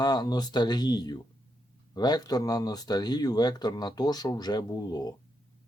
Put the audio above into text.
Ностальгію. Вектор на ностальгію, вектор на то, що вже було.